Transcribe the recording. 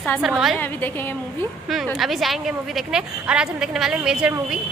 Mall. अभी देखेंगे movie. अभी जाएंगे मूवी देखने और आज हम देखने वाले हैं मेजर मूवी।